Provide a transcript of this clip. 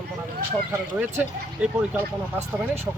সরকারের রয়েছে। এই পরিকল্পনা বাস্তবায়নে।